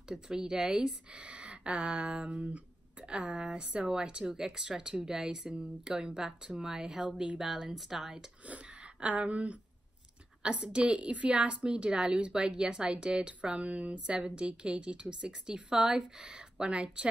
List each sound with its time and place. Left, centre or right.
0.1 s a woman's voice: centre
5.3 s a woman's voice: right
7.4 s speech: centre
8.5 s a woman's voice: right